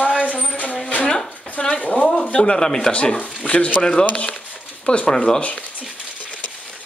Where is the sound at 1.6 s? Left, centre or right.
Left.